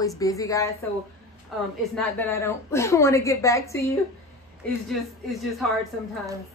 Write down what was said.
Always busy, guys, so it's not that I don't want to get back to you. It's just hard sometimes.